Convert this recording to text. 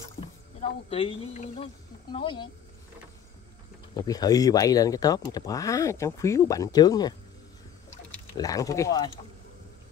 Chứ đâu có kỳ như nó nói vậy. Một cái hì bay lên cái tốp chập quá trắng phiếu bạnh trướng nha. Lạng xuống cái.